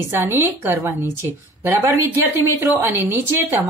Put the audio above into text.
નિશાની કરવાની છે, બરાબર વિદ્યાર્થી મિત્રો? અને નીચે તમારે.